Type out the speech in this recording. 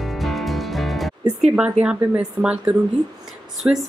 इसके बाद यहाँ पे मैं इस्तेमाल करूँगी स्विस।